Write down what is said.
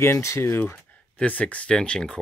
Into this extension cord.